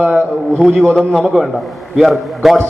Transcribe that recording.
സൂചി ഗോതമ്പ് നമുക്ക് വേണ്ട. We are God's.